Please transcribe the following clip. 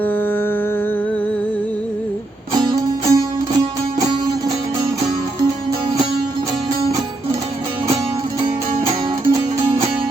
(no speech)